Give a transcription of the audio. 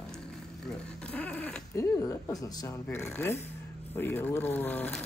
Ew, that doesn't sound very good. What are you, a little,